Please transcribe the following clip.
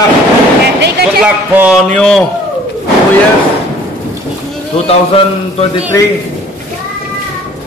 Good luck for new 2 years, 2023.